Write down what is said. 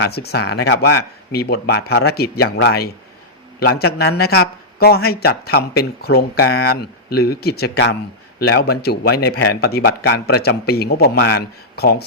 านศึกษานะครับว่ามีบทบาทภารกิจอย่างไร หลังจากนั้นนะครับก็ให้จัดทำเป็นโครงการหรือกิจกรรม แล้วบรรจุไว้ในแผนปฏิบัติการประจำปีงบประมาณของ